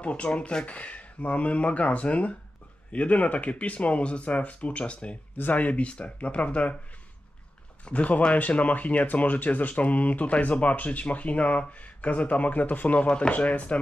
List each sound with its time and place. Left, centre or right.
0.0 s speech: left
0.7 s speech: left
5.4 s speech: left
7.8 s speech: left